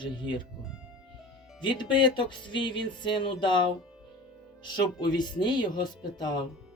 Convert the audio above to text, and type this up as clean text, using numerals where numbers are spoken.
Гірко. Відбиток свій він сину дав, щоб у вісні його спитав.